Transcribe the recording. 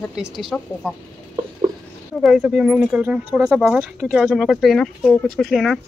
है टेस्टी सा पोहा। तो गाइस अभी हम लोग निकल रहे हैं थोड़ा सा बाहर, क्योंकि आज हम लोग का ट्रेन है तो कुछ कुछ लेना है।